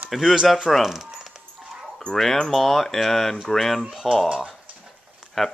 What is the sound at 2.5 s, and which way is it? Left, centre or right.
Speech, centre.